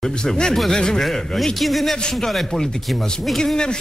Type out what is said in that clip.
Δεν πιστεύω. Ναι, μην κινδυνεύσουν τώρα οι πολιτικοί μας. Μην κινδυνεύσουν.